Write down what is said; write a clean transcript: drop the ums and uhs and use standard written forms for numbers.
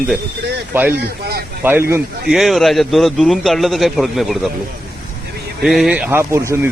ते पाईल घेऊन ये राजा, दुरून काढलं तर काही फरक नाही पडत आपलं. हे हा पोर्शन.